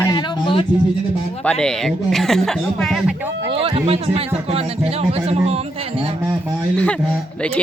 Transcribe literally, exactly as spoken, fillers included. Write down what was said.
หมายเลขสี่สี่ยังได้บาน ปลาแดก โอ้ยเอาไปทางใหม่สะก่อนนั่นพี่น้องเอ้ยสมหอมแท้นี่นะ มาหมายเลขห้า ได้กิน.